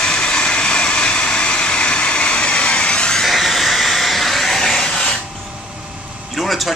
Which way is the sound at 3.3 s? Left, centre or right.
Centre.